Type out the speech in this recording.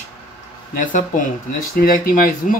Nessa ponta. Nessa extremidade tem mais uma.